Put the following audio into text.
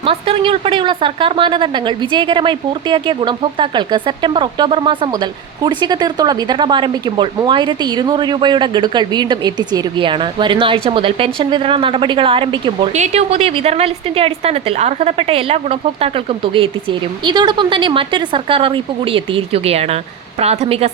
Mustering ഉൾപ്പെടെയുള്ള സർക്കാർ മാനദണ്ഡങ്ങൾ വിജയകരമായി പൂർത്തിയാക്കിയ ഗുണഭോക്താക്കൾക്ക് സെപ്റ്റംബർ, ഒക്ടോബർ മാസം മുതൽ കുടിശ്ശിക തീർത്തുള്ള വിതരണം ആരംഭിക്കുമ്പോൾ 3200 രൂപയുടെ ഗഡുക്കൾ വീണ്ടും എത്തിച്ചേരുകയാണ്. വരുന്ന ആഴ്ച മുതൽ പെൻഷൻ വിതരണ നടപടികൾ ആരംഭിക്കുമ്പോൾ ഏറ്റവും പുതിയ വിതരണ ലിസ്റ്റിന്റെ അടിസ്ഥാനത്തിൽ അർഹതപ്പെട്ട എല്ലാ ഗുണഭോക്താക്കൾക്കും തുക എത്തിച്ചേരും. ഇതോടൊപ്പം തന്നെ മറ്റൊരു സർക്കാർ അറിയിപ്പ് കൂടി എത്തിയിരിക്കുകയാണ്. പ്രാഥമിക